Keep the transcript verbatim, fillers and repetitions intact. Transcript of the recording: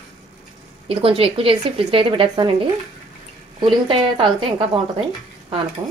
ఇది కొంచెం ఎక్కువ చేసి ఫ్రిడ్జ్లో అయితే పెట్టేస్తానండి. కూలింగ్ తాగితే ఇంకా బాగుంటుంది పానకం.